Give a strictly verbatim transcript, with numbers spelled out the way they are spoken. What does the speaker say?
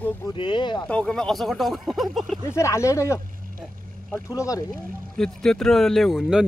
गुरे टाउकोमा असोको टाउकोमा। त्यसरी हाल्यो होइन, यो अलिक ठुलो गऱ्यो। त्यो त्यत्रोले हुन्न।